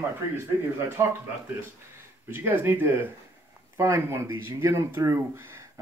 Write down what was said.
My previous videos I talked about this, but you guys need to find one of these. You can get them through